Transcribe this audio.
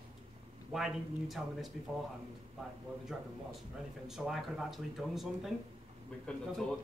Why didn't you tell me this beforehand, like what the dragon was or anything, so I could have actually done something? We couldn't have told.